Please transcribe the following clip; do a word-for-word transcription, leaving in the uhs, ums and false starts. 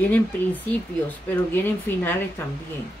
Vienen principios, pero vienen finales también.